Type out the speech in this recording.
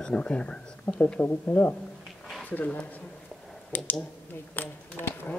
There's no cameras. Okay, so we can go. To the left. Make the left.